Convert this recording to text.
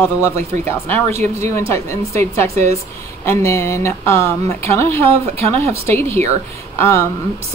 All the lovely 3,000 hours you have to do in the state of Texas, and then kind of have stayed here.